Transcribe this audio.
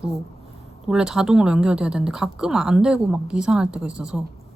원래 자동으로 연결돼야 되는데 가끔 안 되고 막 이상할 때가 있어서.